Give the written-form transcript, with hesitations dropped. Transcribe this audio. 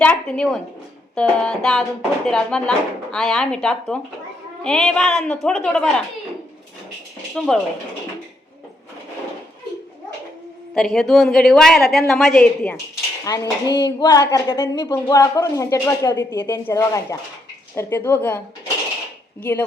टाकते नेऊन. तर दादून पुरते म्हणला, आय आम्ही टाकतो. ए बाळांनो, थोडं थोडं भरा सुंबळ वय. तर हे दोन गडी वायाला त्यांना मजा येते आणि ही गोळा करतात आणि मी पण गोळा करून ह्यांच्या डोक्यावर देते त्यांच्या दोघांच्या. तर ते दोघं गेलं.